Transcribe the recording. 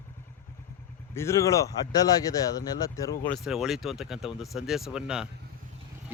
ಬಿದಿರುಗಳು ಅಡ್ಡಲಾಗಿದೆ, ಅದನ್ನೆಲ್ಲ ತೆರವುಗೊಳಿಸಿದ್ರೆ ಒಳಿತು ಅಂತಕ್ಕಂಥ ಒಂದು ಸಂದೇಶವನ್ನು.